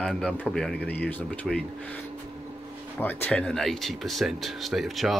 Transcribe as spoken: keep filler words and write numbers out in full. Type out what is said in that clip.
And I'm probably only gonna use them between like ten and eighty percent state of charge.